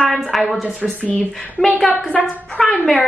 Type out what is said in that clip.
I will just receive makeup because that's primarily